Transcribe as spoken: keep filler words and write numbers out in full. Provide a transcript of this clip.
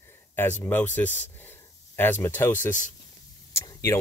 Asmosis, asmatosis. You don't